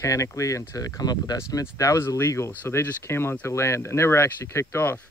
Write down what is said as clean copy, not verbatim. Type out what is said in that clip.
Mechanically and to come up with estimates. That was illegal. So they just came onto the land and they were actually kicked off.